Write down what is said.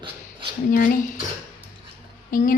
ഞാൻ ഇങ്ങനെ.